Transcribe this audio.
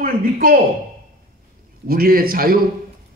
믿고 우리의 자유,